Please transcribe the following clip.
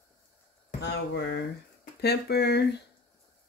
Our pepper.